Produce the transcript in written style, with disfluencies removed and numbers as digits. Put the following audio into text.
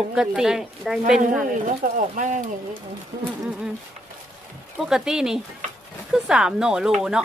กติ ได้ เป็น มันก็ออกมาอย่างนี้ ปกตินี่ คือสามหน่อโลเนาะ